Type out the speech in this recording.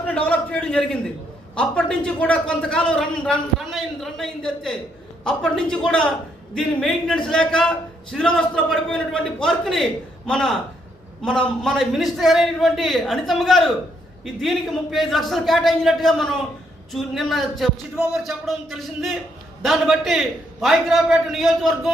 Develop చేయడం జరిగింది. అప్పటి నుంచి కూడా కొంతకాలం రన్ అయింది అంతే. అప్పటి నుంచి కూడా దీని మెయింటెనెన్స్ లేక శిథిలావస్థలో పడిపోయినటువంటి పార్క్ని మన మన మన మినిస్టర్ గారైనటువంటి అనితమ్మ గారు దీనికి 35 లక్షలు కేటాయించినట్టుగా మనం నిన్న చిట్టిబాబు గారు చెప్పడం తెలిసింది. దాన్ని బట్టి పాయకరావుపేట నియోజకవర్గం.